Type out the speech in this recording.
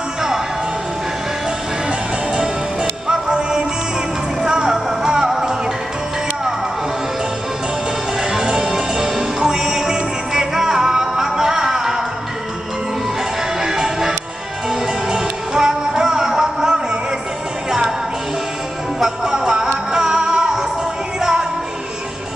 我为你不是做好你哦，为你是这个窗仔边，观看外口的水难边，观看外口水难边。